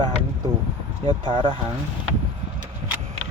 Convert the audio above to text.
Pariharantu yathārahaṃ.